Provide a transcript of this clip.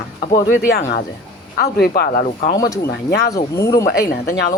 အပေါ်သွေး150အောက်သွေးပါလာလို့ခေါင်းမထူနိုင်ညဆိုမူးလို့မအိပ်နိုင်တညလုံး။